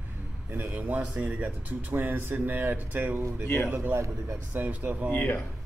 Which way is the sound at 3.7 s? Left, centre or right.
Right.